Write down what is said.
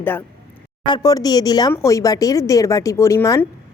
তারপর দিয়ে দিলাম ওই বাটির 1.5 বাটি পরিমাণ।